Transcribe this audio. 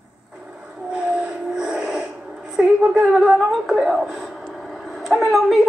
Sí, porque de verdad no lo creo. Me lo miro.